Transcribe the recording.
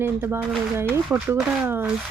ఎంత బాగా వేగాయి. పొట్టు కూడా.